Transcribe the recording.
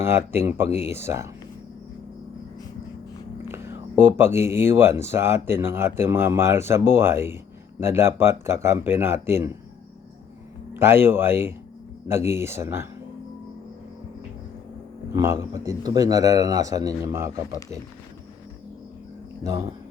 Ating pag-iisa o pag-iiwan sa atin ng ating mga mahal sa buhay na dapat kakampi natin. Tayo ay nag-iisa na. Mga kapatid, ito ba'y nararanasan ninyo, mga kapatid? No?